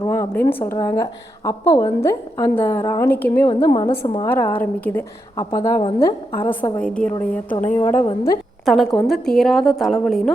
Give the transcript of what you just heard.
அப்படின்னு சொல்கிறாங்க. அப்போ வந்து அந்த ராணிக்குமே வந்து மனசு மாற ஆரம்பிக்குது. அப்போ தான் வந்து அரச வைத்தியருடைய துணையோடு வந்து தனக்கு வந்து தீராத தலைவலினும்.